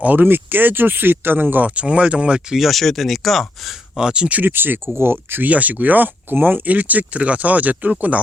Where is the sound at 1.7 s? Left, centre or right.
Right.